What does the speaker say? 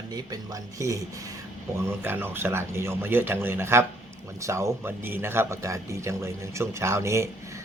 วันนี้เป็นวันที่ ผลการออกสลากนิยมมาเยอะจังเลยนะครับ วันเสาร์วันดีนะครับ อากาศดีจังเลยในช่วงเช้านี้